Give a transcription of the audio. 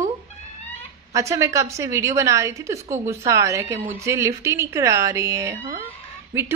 अच्छा, मैं कब से वीडियो बना रही थी तो उसको गुस्सा आ रहा है कि मुझे लिफ्ट ही नहीं करा रही है। हाँ मिट्टू।